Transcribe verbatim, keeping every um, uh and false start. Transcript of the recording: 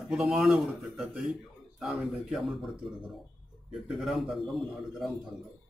அற்புதமான ஒரு திட்டத்தை நாம் இன்றைக்கு அமல்படுத்தி வருகிறோம். எட்டு கிராம் தங்கம், நாலு கிராம் தங்கம்.